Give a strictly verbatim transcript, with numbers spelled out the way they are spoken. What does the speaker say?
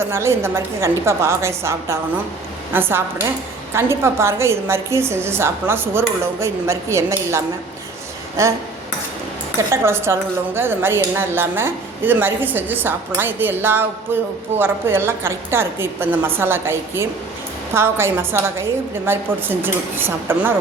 அதனால இந்த மாதிரிக்கு கண்டிப்பாக பாவக்காய் சாப்பிட்டாகணும். நான் சாப்பிட்றேன். கண்டிப்பாக பாருங்கள், இது மாதிரிக்கு செஞ்சு சாப்பிட்லாம். சுகர் உள்ளவங்க இந்த மாதிரிக்கு எண்ணெய் இல்லாமல், கெட்ட கொலஸ்ட்ரால் உள்ளவங்க இது மாதிரி எண்ணெய் இல்லாமல் இது மாதிரிக்கு செஞ்சு சாப்பிட்லாம். இது எல்லா உப்பு உப்பு உரப்பு எல்லாம் கரெக்டாக இருக்குது. இப்போ இந்த மசாலா காய்க்கு பாவக்காய் மசாலா காய் இப்படி மாதிரி போட்டு செஞ்சு சாப்பிட்டோம்னா.